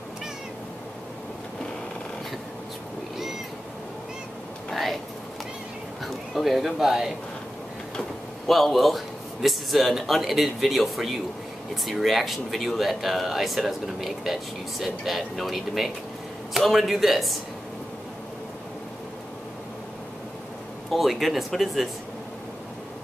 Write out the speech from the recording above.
Squeak. Hi. Okay, goodbye. Well, Will, this is an unedited video for you. It's the reaction video that I said I was going to make that you said that no need to make. So I'm going to do this. Holy goodness, what is this?